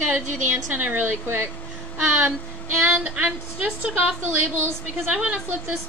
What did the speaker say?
Got to do the antenna really quick. And I just took off the labels because I want to flip this.